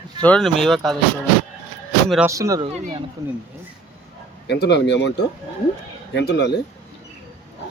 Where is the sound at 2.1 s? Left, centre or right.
Centre.